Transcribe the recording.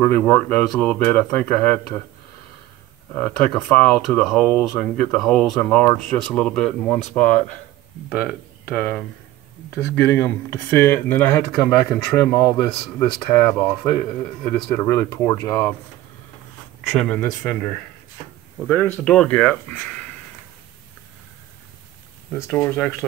Really worked those a little bit. I think I had to take a file to the holes and get the holes enlarged just a little bit in one spot, but just getting them to fit. And then I had to come back and trim all this tab off. They just did a really poor job trimming this fender. Well, there's the door gap. This door is actually